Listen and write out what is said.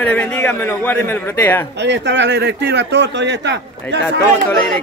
Les bendiga, me lo guarde y me lo proteja. Ahí está la directiva, Toto, ahí está. Ahí está Toto, la directiva.